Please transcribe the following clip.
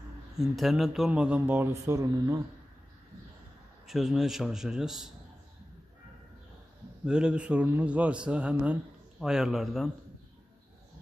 İnternet olmadan bağlı sorununu çözmeye çalışacağız. Böyle bir sorununuz varsa hemen ayarlardan.